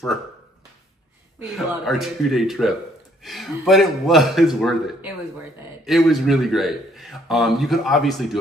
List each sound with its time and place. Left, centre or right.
1.4 s a man's voice: centre